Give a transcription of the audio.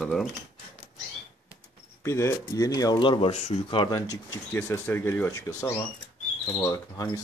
Sanırım. Bir de yeni yavrular var. Şu yukarıdan cik cik diye sesler geliyor açıkçası ama tam olarak hangisi?